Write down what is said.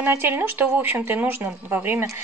На теле, ну что, в общем-то, и нужно во время